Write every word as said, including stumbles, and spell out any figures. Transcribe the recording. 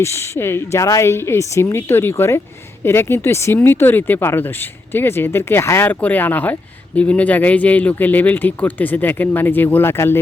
এই যারা এই এই সিমনি তৈরি করে এরা কিন্তু এই সিমনি তৈরিতে পারদর্শী, ঠিক আছে। এদেরকে হায়ার করে আনা হয় বিভিন্ন জায়গায়। যে এই লোকে লেভেল ঠিক করতেছে দেখেন, মানে যে গোলাকার।